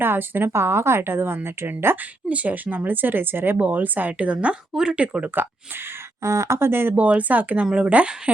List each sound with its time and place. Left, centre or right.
0.0 s speech: right
0.5 s a woman's voice: right
2.3 s speech: right
6.2 s speech: right
6.6 s speech: right
6.9 s speech: right